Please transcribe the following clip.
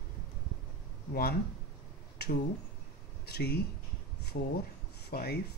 1, 2, 3, 4, 5.